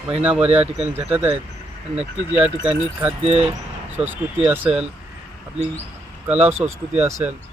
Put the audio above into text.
महिनाभर या ठिकाणी झटत आहेत. आणि नक्कीच या ठिकाणी खाद्य संस्कृती असेल, आपली कला संस्कृती असेल.